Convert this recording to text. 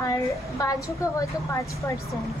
আর বাচকে হয়তো 5%।